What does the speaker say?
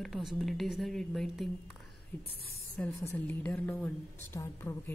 Possibility is that it might think itself as a leader now and start propagating.